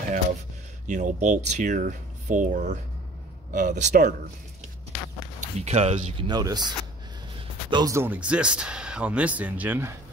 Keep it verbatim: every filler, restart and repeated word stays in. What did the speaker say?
Have, you know, bolts here for uh, the starter, because you can notice those don't exist on this engine.